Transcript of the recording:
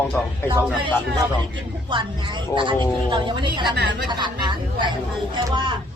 2ไอ้2 3 3 5 2 กินทุกวันไงแต่อันนี้คือเรายังไม่ได้การันตีขนาดนั้นแต่คือแค่ว่า